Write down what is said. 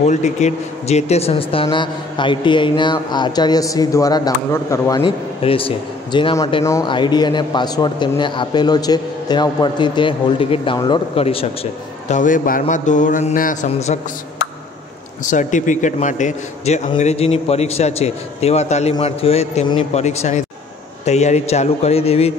Hall ticket જે તે સંસ્થાના આઈટીઆઈના આચાર્યશ્રી દ્વારા ડાઉનલોડ કરવાની રહેશે, જેના માટેનો આઈડી અને પાસવર્ડ તેમને આપેલો છે, તેના ઉપરથી તે hall ticket download કરી શકશે. તો હવે 12મા ધોરણના સમકક્ષ સર્ટિફિકેટ માટે જે અંગ્રેજીની પરીક્ષા છે, તેવા તાલીમાર્થીઓએ તેમની પરીક્ષાની તૈયારી ચાલુ કરી દેવી.